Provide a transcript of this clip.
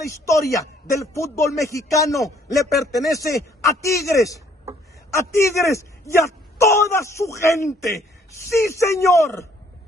La historia del fútbol mexicano le pertenece a Tigres y a toda su gente. ¡Sí, señor!